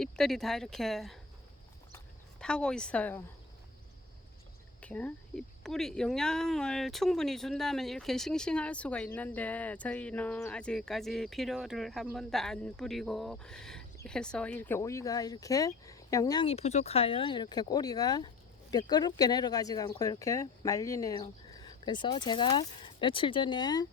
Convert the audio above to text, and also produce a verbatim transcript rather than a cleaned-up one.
잎들이 다 이렇게 타고 있어요. 이렇게 이 뿌리 영양을 충분히 준다면 이렇게 싱싱할 수가 있는데 저희는 아직까지 비료를 한 번도 안 뿌리고 해서 이렇게 오이가 이렇게 영양이 부족하여 이렇게 꼬리가 매끄럽게 내려가지가 않고 이렇게 말리네요. 그래서 제가 며칠 전에.